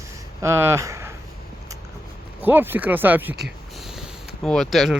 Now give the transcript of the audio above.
Хлопці красавчики. От, теж.